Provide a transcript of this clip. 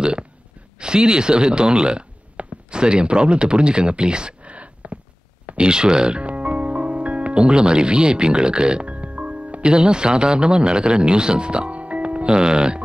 சீரியஸாவே தோணல. சார், என் ப்ராப்ளத்தை புரிஞ்சுக்கங்க ப்ளீஸ். ஈஸ்வர், உங்களை மாதிரி விஐபிங்களுக்கு இதெல்லாம் சாதாரணமா நடக்கிற நியூசன்ஸ் தான்.